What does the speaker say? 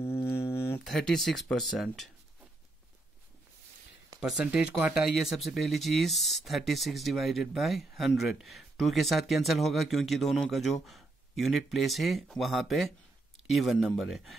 36%। Percentage को हटाइए सबसे पहली चीज, 36 डिवाइडेड बाय 100, 2 के साथ कैंसिल होगा क्योंकि दोनों का जो यूनिट प्लेस है वहां पे इवन नंबर है।